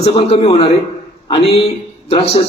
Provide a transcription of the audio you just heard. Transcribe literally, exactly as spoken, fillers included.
पण कमी होणार आहे आणि द्राक्ष.